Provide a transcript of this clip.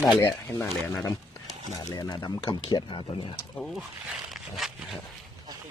หน้าแหล่เห็นหน้าแหล่หน้าดำหน้าแหล่หน้าดำคำเขียดหาตัวเนี้ย โอ้ นะฮะ